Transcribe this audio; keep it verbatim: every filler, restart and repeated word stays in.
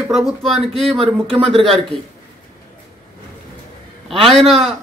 ప్రభుత్వానికి మరి ముఖ్యమంత్రి గారికి ఆయన.